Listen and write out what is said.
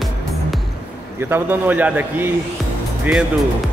Eu tava dando uma olhada aqui, vendo.